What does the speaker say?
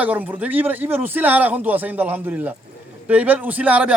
গরন ফরিবো। ইবার উসিলা আঁরা এহন দোয়া চাইয়ুম আলহামদুলিল্লাহ। তো ইবার উসিলা আঁরা।